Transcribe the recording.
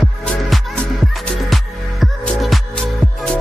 (no speech)